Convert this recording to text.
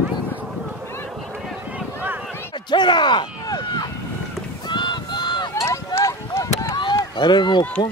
Keyra! Þær eru nú að koma.